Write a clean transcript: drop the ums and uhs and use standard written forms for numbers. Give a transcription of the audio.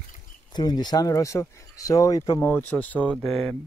Through in the summer also, so it promotes also the